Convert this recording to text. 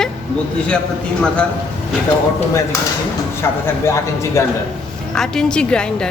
32-এ আপনার 3 মাথার, এটা auto magic machine, সাথে থাকবে 8 inch grinder. 8 inch grinder.